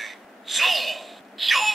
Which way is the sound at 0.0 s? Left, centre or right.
Centre.